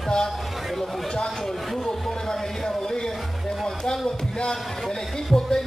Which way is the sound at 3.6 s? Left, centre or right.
Centre.